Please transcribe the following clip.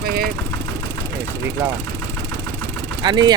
ไปเฮ็ด นี่สวิกเรา อันนี้